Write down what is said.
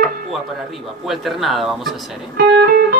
Púa para arriba, púa alternada vamos a hacer, ¿eh?